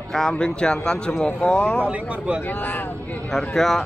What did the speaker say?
Kambing jantan Jemoko harga